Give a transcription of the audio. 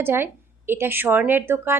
যায় এটা স্বর্ণের দোকান।